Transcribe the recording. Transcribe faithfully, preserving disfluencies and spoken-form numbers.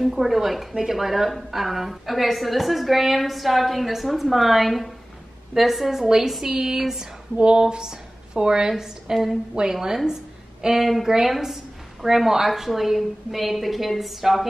Cord to like make it light up. I don't know. Okay, so this is Graham's stocking. This one's mine. This is Lacey's, Wolf's, Forrest, and Waylon's. And Graham's grandma actually made the kids' stocking.